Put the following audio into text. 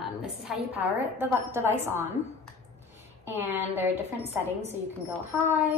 This is how you power the device on. And there are different settings, so you can go high,